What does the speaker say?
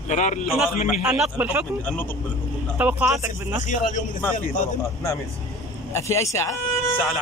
قرار الحكم النهائي. النطق بالحكم. النطق بالحكم، نعم. توقعاتك بالنطق؟ الأخيرة اليوم ما في توقعات. نعم. في أي ساعة؟ الساعة.